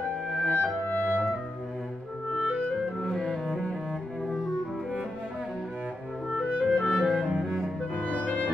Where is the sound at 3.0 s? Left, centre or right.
Centre.